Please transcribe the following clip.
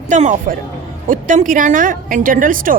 उत्तम offer. Uttam Kirana and general store.